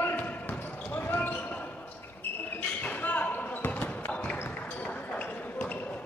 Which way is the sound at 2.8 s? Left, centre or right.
Left.